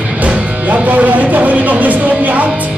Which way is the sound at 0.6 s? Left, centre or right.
Right.